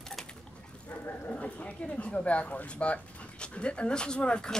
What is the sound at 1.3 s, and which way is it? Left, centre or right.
Speech, left.